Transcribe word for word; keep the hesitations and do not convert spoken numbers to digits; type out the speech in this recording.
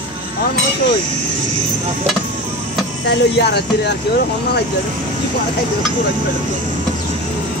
আর মানুষ তাইলে ইয়ার আছে আর কেউ হন না লাগছে কি পাঠাই দেব পুরা।